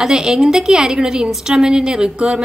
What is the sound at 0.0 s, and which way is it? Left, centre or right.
A woman's voice, centre.